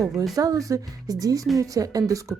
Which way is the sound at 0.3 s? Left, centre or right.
Right.